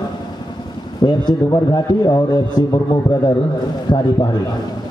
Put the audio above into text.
FC Dumar घाटी और FC Murmu brother खारी पहाड़ी।